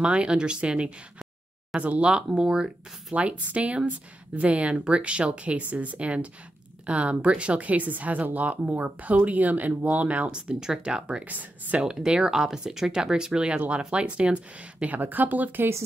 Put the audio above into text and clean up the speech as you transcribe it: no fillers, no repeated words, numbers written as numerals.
My understanding, has a lot more flight stands than Brickshell Cases, and Brickshell Cases has a lot more podium and wall mounts than Tricked Out Bricks. So they're opposite. Tricked Out Bricks really has a lot of flight stands. They have a couple of cases.